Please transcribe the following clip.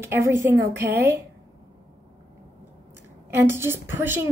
Everything okay? And to just pushing